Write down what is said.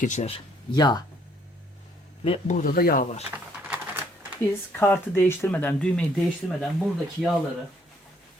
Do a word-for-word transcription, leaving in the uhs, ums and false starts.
Geçer. Yağ. Ve burada da yağ var. Biz kartı değiştirmeden, düğmeyi değiştirmeden buradaki yağları